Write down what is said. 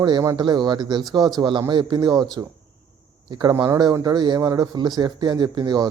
కూడా ఏమంటలేవు, వాటికి తెలుసు కావచ్చు, వాళ్ళ అమ్మ చెప్పింది కావచ్చు, ఇక్కడ మనోడే ఉంటాడు ఏమన్నాడు ఫుల్ సేఫ్టీ అని చెప్పింది కావచ్చు.